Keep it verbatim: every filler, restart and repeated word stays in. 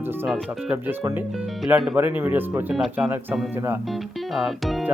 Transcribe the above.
చూస్తున్నారు, సబ్స్క్రైబ్ చేసుకోండి. ఇలాంటి మరిన్ని వీడియోస్ కోసం నా ఛానల్కి సంబంధించిన.